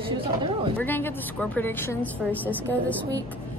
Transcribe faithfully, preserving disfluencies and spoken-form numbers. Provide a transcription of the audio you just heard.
We're gonna get the score predictions for Cisco this week.